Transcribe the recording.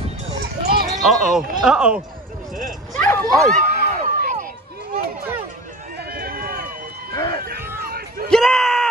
Uh-oh. Uh-oh. Oh. Get out!